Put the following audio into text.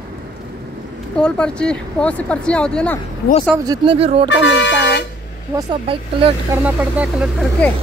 Toll पर्ची, बहुत सी पर्चियाँ होती है ना, वो सब जितने भी रोड का मिलता है वो सब भाई कलेक्ट करना पड़ता है। कलेक्ट करके।